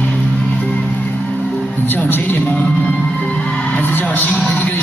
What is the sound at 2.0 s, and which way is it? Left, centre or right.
Speech, left.